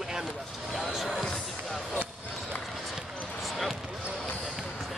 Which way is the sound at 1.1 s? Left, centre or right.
Centre.